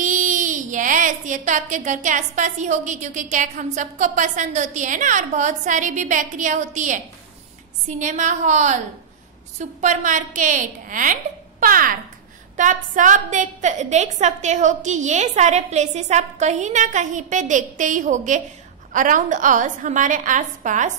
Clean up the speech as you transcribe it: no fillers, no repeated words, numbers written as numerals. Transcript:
Yes, ये तो आपके घर के आसपास ही होगी क्योंकि केक हम सबको पसंद होती है ना, और बहुत सारी भी बेकरियां होती है। Cinema hall, supermarket and park. तो आप सब देख सकते हो कि ये सारे प्लेसेस आप कहीं ना कहीं पे देखते ही होगे अराउंड अस, हमारे आसपास।